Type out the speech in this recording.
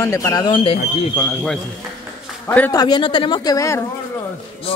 ¿Dónde? ¿Para dónde? Aquí con las jueces. Pero todavía no tenemos que ver.